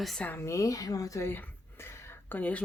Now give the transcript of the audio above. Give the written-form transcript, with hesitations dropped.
Sami. Mamy tutaj konieczność.